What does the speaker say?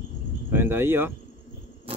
Tá vendo aí, ó?